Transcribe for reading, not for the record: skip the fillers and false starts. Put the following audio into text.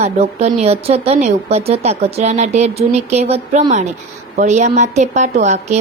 ડોક્ટરની અછત અને ઉપર જતા કચરાના ઢેર. જૂની કહેવત પ્રમાણે પળિયા માથે પાટો, આ.